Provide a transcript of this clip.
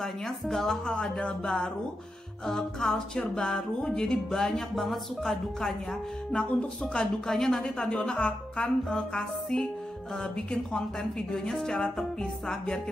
Segala hal adalah baru, culture baru, jadi banyak banget suka dukanya. Nah, untuk suka dukanya nanti Tanti Ona akan kasih bikin konten videonya secara terpisah biar